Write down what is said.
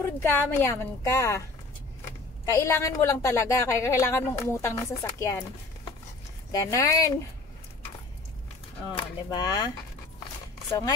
Abroad ka, mayaman ka. Kailangan mo lang talaga, kaya kailangan mong umutang ng sasakyan. Ganun. Oh, 'di ba? So,